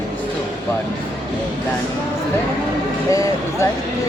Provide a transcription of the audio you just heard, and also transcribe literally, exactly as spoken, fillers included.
Su var e, derneğimizde. E, özellikle.